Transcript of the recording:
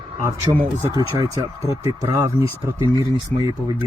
А в чому заключається протиправність, протимірність моєї поведінки?